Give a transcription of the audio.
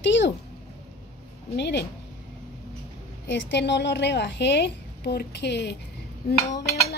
Miren, este no lo rebajé porque no veo la